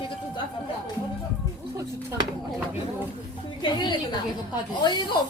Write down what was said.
이거 좀 짜증나. 웃어준다는 거야. 계속하지. 어이가.